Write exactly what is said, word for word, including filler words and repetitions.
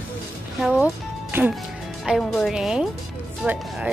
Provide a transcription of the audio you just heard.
Lauk ayam goreng sebab.